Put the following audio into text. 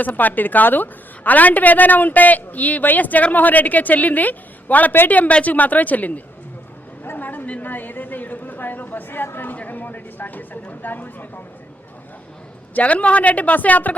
పార్టీది కాదు. అలాంటివి ఏదైనా ఉంటే ఈ వైఎస్ జగన్మోహన్ రెడ్డికే చెల్లింది, వాళ్ళ పేటీఎం బ్యాచ్కి మాత్రమే చెల్లింది. మేడం, నిన్న ఏదైతే ఇడుపులపాయలో బస్సు యాత్రని జగన్మోహన్ రెడ్డి స్టార్ట్ చేశారు కదా, దాని గురించి మీ కామెంట్స్ ఏంటి? జగన్మోహన్ రెడ్డి బస్సు యాత్రకు